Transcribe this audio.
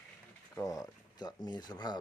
ก็จะมีสภาพ